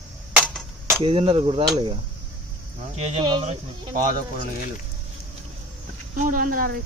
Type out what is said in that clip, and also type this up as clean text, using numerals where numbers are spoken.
కేజీన్నర కూడా రాలేగా. కేజీ 800 వచ్చింది. 11 వేలు. 360.